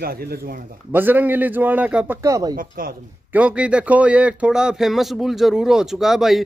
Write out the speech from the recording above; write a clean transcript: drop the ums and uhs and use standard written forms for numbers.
बजरंगी लिजवाना का पक्का भाई? पक्का। क्योंकि देखो ये एक थोड़ा फेमस बुल जरूर हो चुका है भाई।